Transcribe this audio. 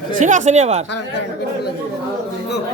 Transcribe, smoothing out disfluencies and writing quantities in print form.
সিরা আছে নি আবার?